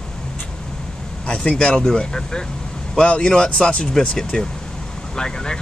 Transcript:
I think that'll do it. That's it? Well, you know what? Sausage biscuit, too. Like an extra?